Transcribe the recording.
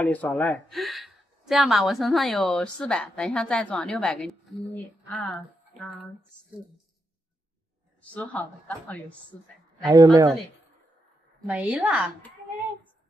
你耍赖。这样吧，我身上有400，等一下再转600给你。1、2、3、4，数好的，刚好有400。还有没有？没了。